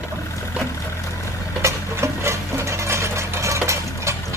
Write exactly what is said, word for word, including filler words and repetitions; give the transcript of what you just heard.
(no speech)